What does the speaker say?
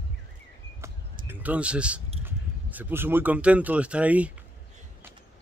Entonces se puso muy contento de estar ahí.